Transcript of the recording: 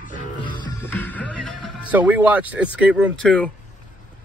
So we watched Escape Room 2.